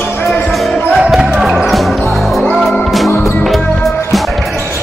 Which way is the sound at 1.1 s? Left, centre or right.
Centre.